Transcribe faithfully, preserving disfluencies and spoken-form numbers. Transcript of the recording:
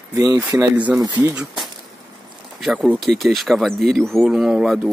Vem finalizando o vídeo. Já coloquei aqui a escavadeira e o rolo um ao lado do